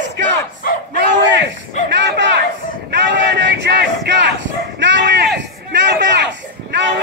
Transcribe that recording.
Cuts! No ifs, no buts, no NHS cuts, no ifs, no buts, no.